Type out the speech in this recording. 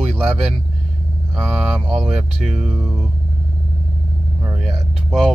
11, all the way up to, where are we at?